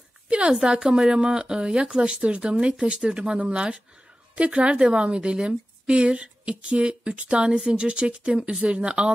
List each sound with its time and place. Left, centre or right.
0.5 s a woman's voice: right
3.3 s a woman's voice: right